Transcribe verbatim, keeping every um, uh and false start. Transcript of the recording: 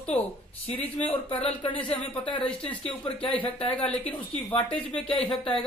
तो सीरीज में और पैरेलल करने से हमें पता है रेजिस्टेंस के ऊपर क्या इफेक्ट आएगा, लेकिन उसकी वाटेज पे क्या इफेक्ट आएगा।